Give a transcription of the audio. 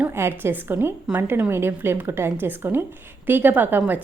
Add చేసుకొని మంటను medium ఫ్లేమ్కు turn చేసుకొని తీగ పాకం.